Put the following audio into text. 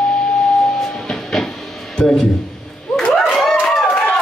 Thank you.